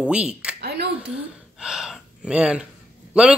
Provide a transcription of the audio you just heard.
Week. I know, dude. Man. Let me